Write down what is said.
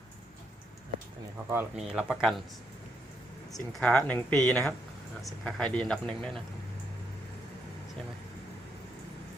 อันนี้เขาก็มีรับประกัน สินค้า 1 ปีนะครับสินค้าขายดีอันดับหนึ่งด้วยนะ ใช่ไหม